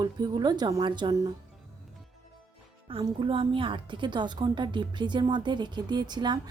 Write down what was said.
কুলফিগুলো জমার জন্য। আমগুলো আমি 8 থেকে 10 ঘন্টা ডিপ ফ্রিজের মধ্যে রেখে দিয়েছিলাম।